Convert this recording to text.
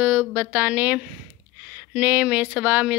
बताने में सवाब।